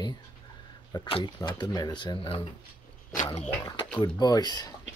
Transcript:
A treat, not the medicine, and one more. Good boys.